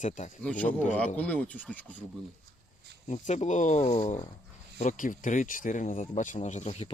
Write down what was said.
Це так. Було б Ну чого? А дуже добре. коли оцю штучку зробили? Ну, це було років 3-4 назад, бачу, вона вже трохи.